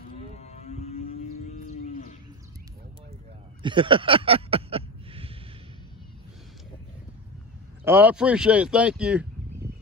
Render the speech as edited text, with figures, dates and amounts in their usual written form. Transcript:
Oh my God. I appreciate it. Thank you.